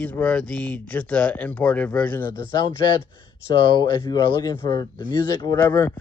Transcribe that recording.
These were just the imported version of the soundtrack. So if you are looking for the music or whatever,